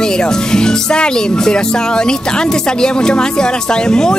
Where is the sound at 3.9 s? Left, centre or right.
Centre.